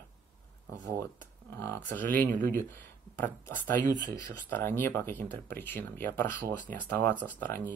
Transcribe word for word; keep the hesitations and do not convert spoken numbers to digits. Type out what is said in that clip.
Вот. К сожалению, люди остаются еще в стороне по каким-то причинам. Я прошу вас не оставаться в стороне.